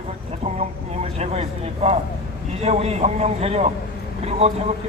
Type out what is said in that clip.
대통령님을 제거했으니까 이제 우리 혁명 세력 그리고 태극기.